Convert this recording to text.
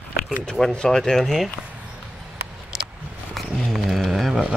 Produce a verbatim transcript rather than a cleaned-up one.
Put it to one side down here. Yeah, how about